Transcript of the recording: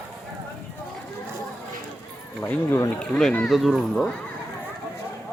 Line చూడండి, queue line ఎంత దూరం ఉందో.